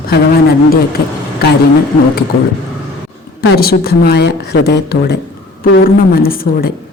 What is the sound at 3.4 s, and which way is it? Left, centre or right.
A woman's voice, left.